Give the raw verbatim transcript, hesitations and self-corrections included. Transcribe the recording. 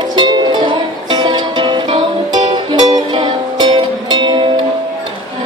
To the dark side, I wanna be your left hand man.